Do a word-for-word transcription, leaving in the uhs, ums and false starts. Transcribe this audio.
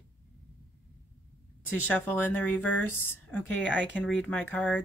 To shuffle in the reverse. Okay, I can read my cards.